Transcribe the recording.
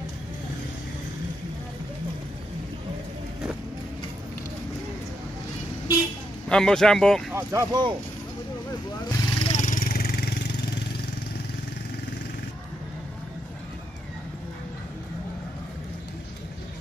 Mambo Sambo. Sambo.